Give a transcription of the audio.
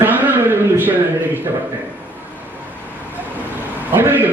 ಕಾರಣ ಒಂದು ವಿಷಯ ನಾನು ಹೇಳಕ್ಕೆ ಇಷ್ಟಪಡ್ತೇನೆ. ಅವರಿಗೆ.